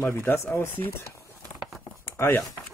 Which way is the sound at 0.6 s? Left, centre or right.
Left.